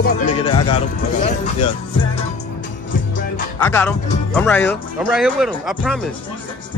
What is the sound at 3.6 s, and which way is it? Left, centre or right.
Speech, centre.